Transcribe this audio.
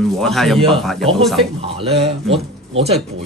和，睇下有冇辦法入講開到手。 Figma 咧，我真係背。